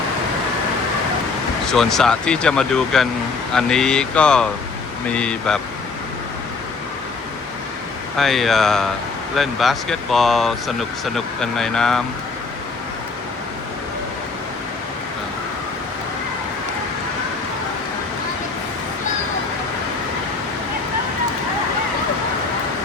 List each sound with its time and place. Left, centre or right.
1.6 s speech: centre
8.1 s speech: centre